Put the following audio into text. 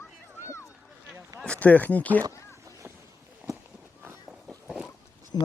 В техніці.